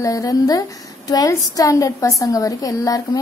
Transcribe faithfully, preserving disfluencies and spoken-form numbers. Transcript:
இருந்து twelfth standard பசங்க வரைக்கும் எல்லாருக்குமே.